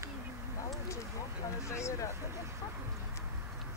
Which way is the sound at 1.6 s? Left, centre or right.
Left.